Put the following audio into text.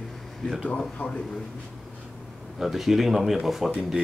You have to How late will it be? The healing normally about 14 days.